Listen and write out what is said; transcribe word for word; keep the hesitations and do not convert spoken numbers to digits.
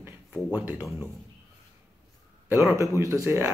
For what they don't know. A lot of people used to say, ah,